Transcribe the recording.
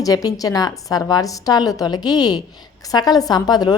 జపించిన సర్వారిష్టాలు తొలగి సకల సంపదలు.